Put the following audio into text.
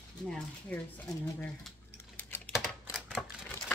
Now here's another.